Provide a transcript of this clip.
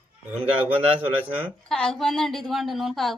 నూనె కాకపోయిందా సులోచన? కాగిపోయిందండి, ఇదిగోండి నూనె.